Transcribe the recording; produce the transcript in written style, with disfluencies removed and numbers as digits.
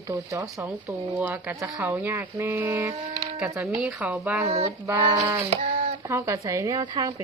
ตัวเจาะสองตัวก็จะเข้ายากแน่ก็จะมีเขาบ้างหลุดบ้าง เฮาก็ใช้แนวทางเป็น